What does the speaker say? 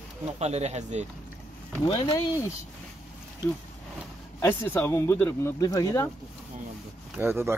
ما خلي ريحه الزيت. ولا ايش. شوف هسه صابون بودره بنضفها كده. تضع.